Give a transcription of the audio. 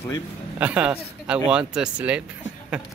Sleep? I want to sleep.